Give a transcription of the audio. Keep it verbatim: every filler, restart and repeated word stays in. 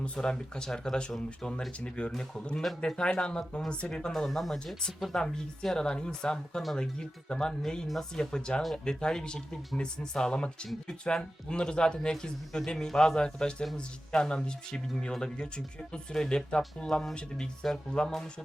Bunu soran birkaç arkadaş olmuştu. Onlar için de bir örnek olur. Bunları detaylı anlatmamın sebebi, kanalın amacı sıfırdan bilgisayar alan insan bu kanala girdiği zaman neyi nasıl yapacağını detaylı bir şekilde bilmesini sağlamak için. Lütfen bunları zaten herkes biliyor demeyin. Bazı arkadaşlarımız ciddi anlamda hiçbir şey bilmiyor olabiliyor. Çünkü uzun süre laptop kullanmamış ya da bilgisayar kullanmamış.